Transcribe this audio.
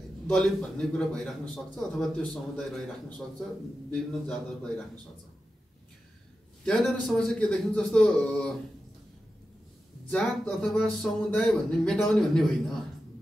दलित भन्ने कुरा भइराख्न सक्छ अथवा त्यो समुदाय रहिराख्न सक्छ, विभिन्न जातहरू रहिराख्न सक्छ। त्यहाँनिर समस्या के देखिन्छ, जस्तो जात अथवा समुदाय भन्ने मेटाउने भन्ने होइन।